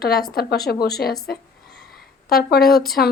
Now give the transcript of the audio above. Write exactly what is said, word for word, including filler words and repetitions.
রাস্তার পাশে বসে আছে। তারপরে হচ্ছে।